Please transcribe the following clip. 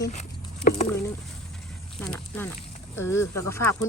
อีกหน่วยหนึ่ง นั่นน่ะ นั่นน่ะ เออ แล้วก็ฝากพุ้น